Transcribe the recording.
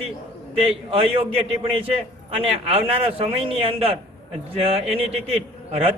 તે અયોગ્ય ટિપ્પણી છે અને આવનારા સમયની અંદર એની ટિકિટ રદ.